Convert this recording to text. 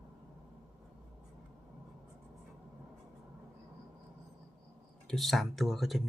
จุด 3 ตัวก็จะม